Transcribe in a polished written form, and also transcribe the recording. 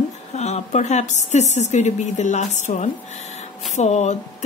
Perhaps this is going to be the last one for